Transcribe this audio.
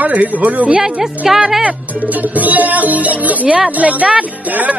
Yeah, just cut it. Yeah, like that.